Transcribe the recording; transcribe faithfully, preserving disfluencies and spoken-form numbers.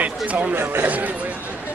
Tell them that.